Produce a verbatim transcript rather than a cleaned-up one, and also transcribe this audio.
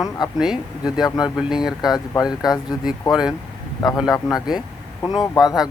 আপনি যদি আপনার বিল্ডিংয়ের কাজ, বাড়ির কাজ যদি করেন, তাহলে আপনাকে কোনো বাধা।